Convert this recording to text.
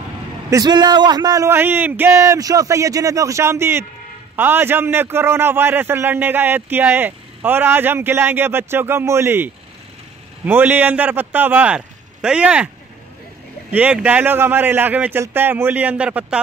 बिस्मिल्लाहिर्रहमानिर्रहीम। Game show Syed Junaid में खुशामदीद। आज हमने कोरोना वायरस से लड़ने का ऐद किया है और आज हम खिलाएंगे बच्चों को मूली। मूली अंदर पत्ता बाहर, सही है? ये एक डायलॉग हमारे इलाके में चलता है, मूली अंदर पत्ता।